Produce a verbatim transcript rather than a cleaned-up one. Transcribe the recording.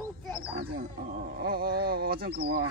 啊这样，哦哦哦哦，这样够啊。